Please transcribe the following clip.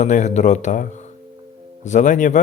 Дротах, зелені.